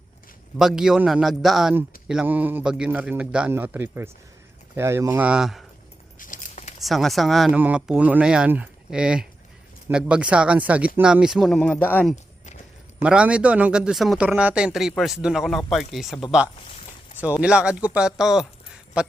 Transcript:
Bagyo na nagdaan, ilang bagyo na rin nagdaan, no, trippers. Kaya yung mga sanga-sanga ng mga puno na yan, eh, nagbagsakan sa gitna mismo ng mga daan. Marami doon, hanggang doon sa motor natin, trippers, doon ako nakapark eh, sa baba. So nilakad ko pa to.